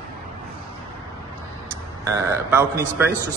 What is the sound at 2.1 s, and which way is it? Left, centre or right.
Speech, centre.